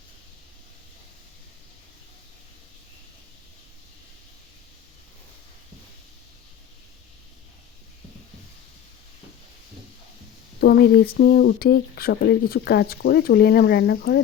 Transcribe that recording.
তো আমি রেস্ট নিয়ে উঠে সকালের কিছু কাজ করে চলে এলাম রান্নাঘরে।